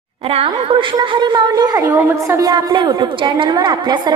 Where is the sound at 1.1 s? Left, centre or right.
Right.